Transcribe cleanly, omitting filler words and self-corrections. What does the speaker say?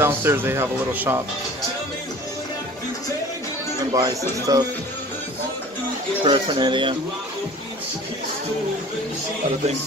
Downstairs they have a little shop. You can buy some stuff, paraphernalia, other things.